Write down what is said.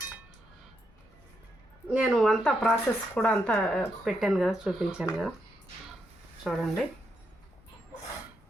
నేను అంతా ప్రాసెస్ కూడా అంతా పెట్టాను కదా, చూపించాను కదా, చూడండి.